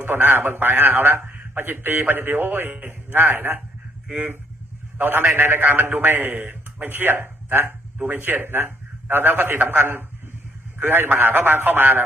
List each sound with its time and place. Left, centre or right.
0.0 s a man's voice: right